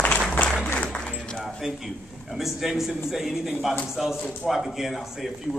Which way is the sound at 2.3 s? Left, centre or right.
Centre.